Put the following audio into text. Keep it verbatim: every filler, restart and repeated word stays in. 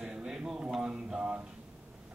Label one dot.